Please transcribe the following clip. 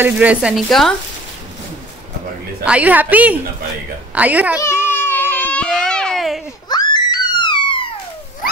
Dress Anika. Are you happy? पड़ेगा। Are you happy?